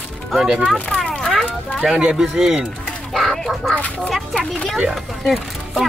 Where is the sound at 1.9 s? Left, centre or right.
Right.